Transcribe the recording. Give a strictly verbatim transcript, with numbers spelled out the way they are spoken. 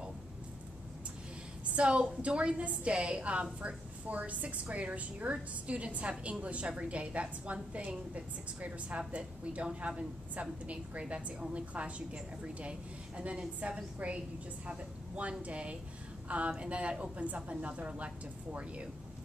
So during this day, um, for, for sixth graders, your students have English every day. That's one thing that sixth graders have that we don't have in seventh and eighth grade. That's the only class you get every day. And then in seventh grade, you just have it one day, um, and then that opens up another elective for you.